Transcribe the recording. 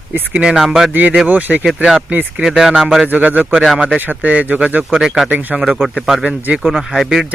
স্ক্রিনে নাম্বার দিয়ে দেব, সেক্ষেত্রে আপনি স্ক্রিনে দেওয়া নাম্বারে যোগাযোগ করে আমাদের সাথে যোগাযোগ করে কাটিং সংগ্রহ করতে পারবেন যে কোনো হাইব্রিড।